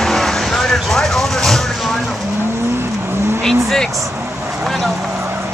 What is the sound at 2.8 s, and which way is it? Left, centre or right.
Vehicle, right.